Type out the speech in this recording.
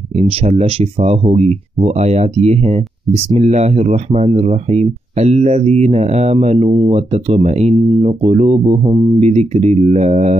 इंशाअल्लाह शिफा होगी। वो आयात ये हैं। बिस्मिल्लाहिर्रहमानिर्रहीम। अल्लज़ीना आमनू व तत्मइन्नु कुलूबुहुम बिज़िक्रिल्लाह।